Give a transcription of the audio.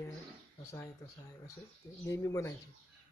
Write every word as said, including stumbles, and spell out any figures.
असं आहे, तसं आहे, असे ते नेहमी म्हणायचे.